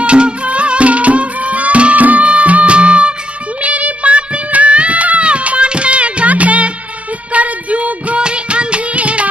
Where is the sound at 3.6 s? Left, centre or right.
Right.